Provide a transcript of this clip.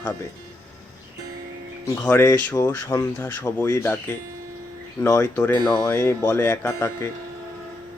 খাবে। ঘরে এসো সন্ধ্যা সবই ডাকে, নয় তোরে নয় বলে একা তাকে।